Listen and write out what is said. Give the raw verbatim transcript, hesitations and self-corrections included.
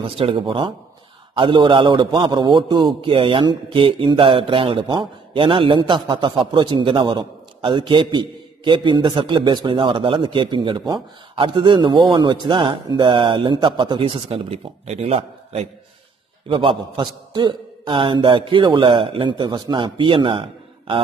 First எடுக்க போகிறோம். அதில் ஒரு அளவு எடுப்போம். அப்புறம் ஓ to N K இந்த ட்ரையாங்கிள் எடுப்போம். ஏன்னா length of path of approach இங்கே தான் வரும். அது கேபி கேபி இந்த சர்க்கிளை பேஸ் பண்ணி தான் வரதால இந்த கேபி இங்கே எடுப்போம். அடுத்தது இந்த ஓ ஒன் வச்சு தான் இந்த length of path of recess கண்டுபிடிப்போம். ரைட்டுங்களா? ரைட். இப்போ பார்ப்போம். ஃபர்ஸ்ட்டு இந்த கீழே உள்ள லென்த் ஃபர்ஸ்ட் நான் பிஎன்.